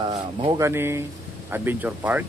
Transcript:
Mahogany Adventure Park.